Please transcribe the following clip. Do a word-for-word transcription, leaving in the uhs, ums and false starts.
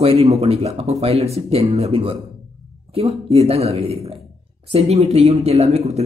Square remove பண்ணிக்கலாம். அப்போ five hundred ten அப்படின்னு வரும். ஓகேவா? இது தாங்க நான் எழுதியிருக்கிறேன். சென்டிமீட்டர் யூனிட் எல்லாமே கொடுத்துருக்கேன்.